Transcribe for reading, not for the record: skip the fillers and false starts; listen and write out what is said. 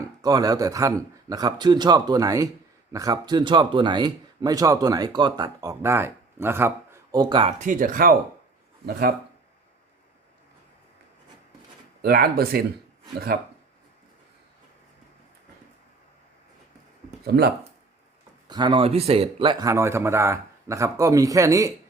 ก็แล้วแต่ท่านนะครับ ชื่นชอบตัวไหนนะครับ ชื่นชอบตัวไหน ไม่ชอบตัวไหนก็ตัดออกได้นะครับ โอกาสที่จะเข้า นะครับ 1,000,000%นะครับ สำหรับ ฮานอยพิเศษและฮานอยธรรมดานะครับ ก็มีแค่นี้